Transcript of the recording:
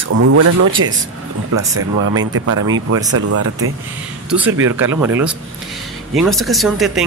O muy buenas noches. Un placer nuevamente para mí poder saludarte, tu servidor Carlos Morelos. Y en esta ocasión te tengo